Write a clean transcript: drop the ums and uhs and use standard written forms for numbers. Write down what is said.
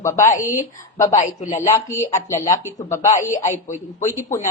Babae, babae to lalaki, at lalaki to babae ay pwedeng pwede po.